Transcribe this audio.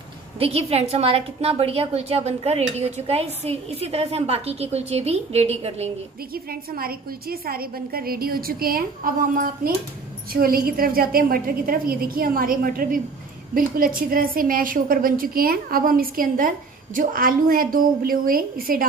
देखिए फ्रेंड्स, हमारा कितना बढ़िया कुलचा बनकर रेडी हो चुका है। इसी तरह से हम बाकी के कुलचे भी रेडी कर लेंगे। देखिए फ्रेंड्स, हमारे कुलचे सारे बनकर रेडी हो चुके हैं। अब हम अपने छोले की तरफ जाते हैं, मटर की तरफ। ये देखिए हमारे मटर भी बिल्कुल अच्छी तरह से मैश होकर बन चुके हैं। अब हम इसके अंदर जो आलू है 2 उबले हुए, इसे डाल।